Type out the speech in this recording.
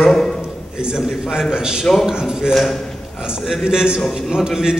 Exemplified by shock and fear as evidence of not only